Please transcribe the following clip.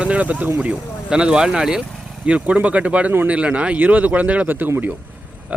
குழந்தைகளை பெற்றுக்க முடியும். தனது வாழ்நாளில் குடும்ப கட்டுப்பாடுன்னு ஒன்று இல்லைன்னா 20 குழந்தைகளை பெற்றுக்க முடியும்.